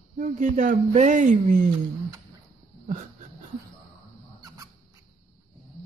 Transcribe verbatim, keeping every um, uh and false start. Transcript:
Look at that baby.